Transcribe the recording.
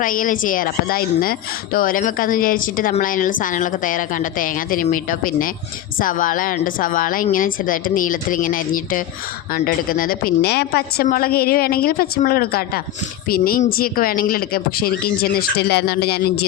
Fry അല്ലേ ചെയ്യാറ്. അപ്പോൾ അതാ ഇന്ന് തോരൻ വെക്കാമെന്ന് വിചാരിച്ചിട്ട് നമ്മൾ അതിനുള്ള സാധനങ്ങളൊക്കെ തയ്യാറാക്കാണ്ട് തേങ്ങ തിരുമ്മിട്ടോ, പിന്നെ സവാള ഉണ്ട്. സവാള ഇങ്ങനെ ചെറുതായിട്ട് നീളത്തിൽ ഇങ്ങനെ അരിഞ്ഞിട്ട് ആണ് എടുക്കുന്നത്. പിന്നെ പച്ചമുളക് എരി വേണമെങ്കിൽ പച്ചമുളക് എടുക്കാം കേട്ടോ. പിന്നെ ഇഞ്ചിയൊക്കെ വേണമെങ്കിൽ എടുക്കാം. പക്ഷേ എനിക്ക് ഇഞ്ചിയൊന്നും ഇഷ്ടമില്ലായിരുന്നതുകൊണ്ട് ഞാൻ ഇഞ്ചി.